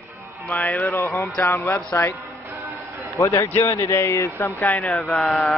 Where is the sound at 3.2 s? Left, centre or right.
Left.